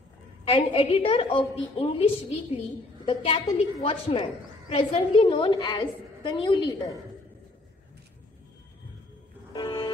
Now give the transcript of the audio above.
And editor of the English weekly, The Catholic Watchman, presently known as The New Leader.